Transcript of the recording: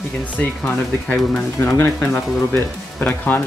You can see kind of the cable management. I'm going to clean it up a little bit, but I kind of